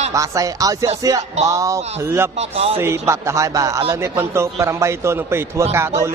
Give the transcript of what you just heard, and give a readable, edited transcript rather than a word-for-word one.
បាទសេឲ្យសៀកសៀកបោកផ្លឹបស៊ីបាត់ទៅហើយបាទឥឡូវនេះពិន្ទុ8-2ធ្វើការដូរ។